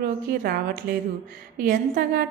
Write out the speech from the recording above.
రావట్లేదు. ఎంతగా.